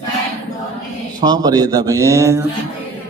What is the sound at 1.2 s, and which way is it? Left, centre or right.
A man's voice, centre.